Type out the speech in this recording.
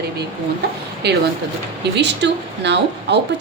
ಬರಿಬೇಕು ಅಂತ ಹೇಳುವಂಥದ್ದು. ಇವಿಷ್ಟು ನಾವು.